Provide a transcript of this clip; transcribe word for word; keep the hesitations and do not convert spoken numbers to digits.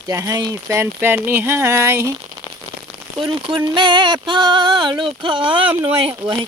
จะให้แฟนๆนี่หาย คุณคุณแม่พ่อลูกขออำนวยอวย